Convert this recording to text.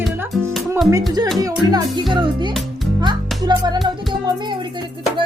गेलेला. मम्मी तुझ्यासाठी एवढी नाटकी करत होती. हा, तुला बरं नव्हतं तेव्हा मम्मी एवढी करत तुला.